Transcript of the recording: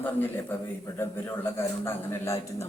പറഞ്ഞില്ലേ, ഇപ്പൊ ഇവിടെ ഇവരുള്ള കാര്യം കൊണ്ട് അങ്ങനെ എല്ലായിട്ടും.